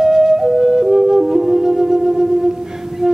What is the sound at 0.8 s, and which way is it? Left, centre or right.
Music, centre.